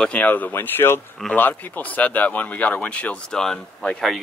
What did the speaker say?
Looking out of the windshield, a lot of people said that when we got our windshields done, like how are you